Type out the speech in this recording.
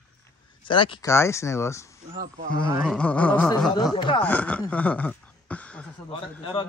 Será que cai esse negócio? Rapaz, 912 cai. Era.